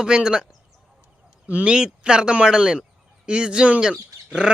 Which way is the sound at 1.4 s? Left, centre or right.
Right.